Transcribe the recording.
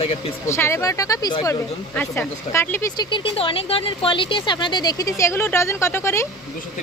টাকা পিস। 12.5 টাকা পিস পড়বে। আচ্ছা, কাঠ লিপস্টিকের কিন্তু অনেক ধরনের কোয়ালিটি আছে, আপনাদের দেখিয়ে দিচ্ছি। এগুলো ডজন কত করে?